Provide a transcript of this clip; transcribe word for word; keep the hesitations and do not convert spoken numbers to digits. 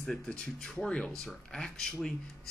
That the tutorials are actually